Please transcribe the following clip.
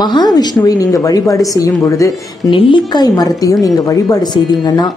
மகாவிஷ்ணுவை நீங்க வழிபாடு செய்யும் பொழுது நெல்லிக்காய் மரத்தையும் நீங்க வழிபாடு செய்தீங்கன்னா.